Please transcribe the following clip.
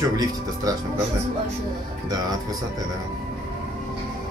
Что в лифте-то страшно, правда? Да, от высоты, да.